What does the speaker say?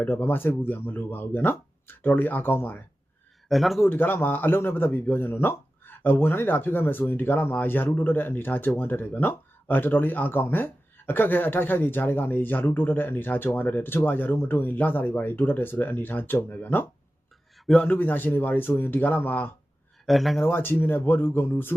တော့ဘာမှစိတ်ပူစရာမလိုပါဘူးဗျာနော်။တော်တော်လေးအားကောင်းပါတယ်။နောက်တစ်ခုဒီကာလမှာအလုပ်နဲ့ပတ်သက်ပြီးပြောချင်လို့နော်။ဝန်ထမ်းနေတာဖြစ်ခဲ့မယ်ဆိုရင်ဒီကာလမှာရာထူးတိုးတက်တဲ့အနေအထားကြုံရတတ်တယ်ဗျာနော်။တော်တော်လေးအားကောင်းတယ်။အခက်ခဲအတိုက်ခိုက်တွေကြားတွေကနေရာထူးတိုးတက်တဲ့အနေအထားကြုံရတတ်တယ်။တချို့ကရာထူးမတိုးရင်လစာတွေဘာတွေတိုးတက်တယ်ဆိုတဲ့အနေအထားကြုံတယ်ဗျာနော်။ပြီးတော့အနုပညာရှင်တွေဘာတွေဆိုရင်ဒီကာလမှာနိုင်ငံတော်ကချီးမြှင့်တဲ့ဘွဲ့ထူးဂုဏ်ထူးဆု